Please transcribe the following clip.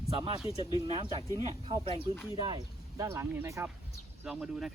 สามารถที่จะดึงน้ำจากที่เนี้ยเข้าแปลงพื้นที่ได้ด้านหลังเห็นไหมครับ ลองมาดูนะ